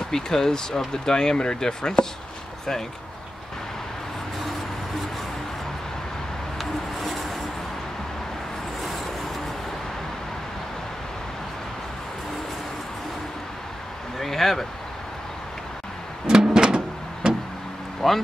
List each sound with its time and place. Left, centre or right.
0.1 s speech: centre
6.6 s a sound: centre
14.2 s speech: centre
16.3 s music: centre
18.0 s speech: centre